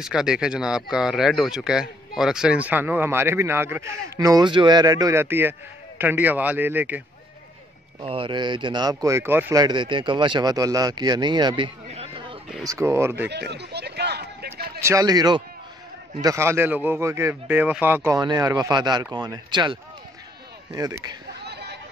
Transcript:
इसका देखे जनाब का रेड हो चुका है और अक्सर इंसानों हमारे भी नाक नोज़ जो है रेड हो जाती है ठंडी हवा ले लेके। और जनाब को एक और फ्लाइट देते हैं, कौवा शवा तो अल्लाह किया नहीं है अभी, इसको और देखते हैं। चल हीरो, दिखा दे लोगों को कि बेवफा कौन है और वफादार कौन है। चल ये देखें।